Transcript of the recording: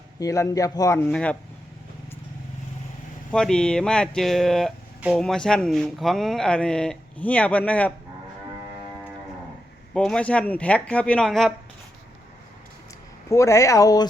หิรัญญพรนะครับ พอดีมาเจอโปรโมชั่นของอะไรเฮียเพิ่นนะครับ โปรโมชั่นแท็กครับพี่น้องครับ ผู้ใดเอา